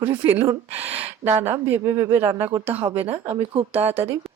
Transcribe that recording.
করে ফেলুন। না না, ভেবে ভেবে রান্না করতে হবে না, আমি খুব তাড়াতাড়ি।